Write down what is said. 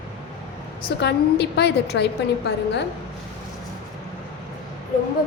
So கண்டிப்பாக இதை try பண்ணி பாருங்கள். ரொம்ப.